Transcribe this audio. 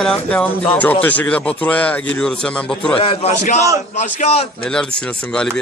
Devam diliyorum. Çok teşekkür ederim. Baturay'a geliyoruz hemen Baturay. Evet başkan, başkan. Neler düşünüyorsun galibiyet?